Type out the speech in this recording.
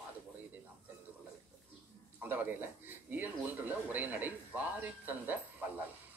அதுபோல இதை நாம் தெரிந்து கொள்ள வேண்டும். அந்த வகையில இயல் 1ல உரைநடை வாரி தந்த வள்ளல்.